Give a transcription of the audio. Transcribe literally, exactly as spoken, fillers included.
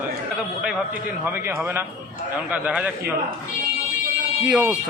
তো ওটাই ভাবছি ট্রেন হবে কি হবে না, এখনকার দেখা যাক কী হবে। কি অবস্থা?